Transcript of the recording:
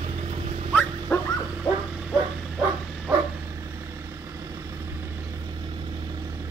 (no speech)